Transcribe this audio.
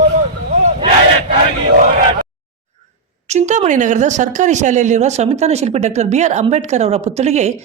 ಚಿಂತಾಮಣಿ ನಗರದ ಸರ್ಕಾರಿ ಶಾಲೆಯಲ್ಲಿರುವ ಸಂವಿಧಾನ ಶಿಲ್ಪಿ doctor BR Ambedkar ಅವರ ಪುತ್ಥಳಿಗೆ.